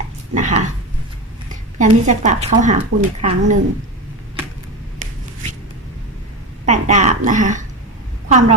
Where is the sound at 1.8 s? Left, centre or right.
Right.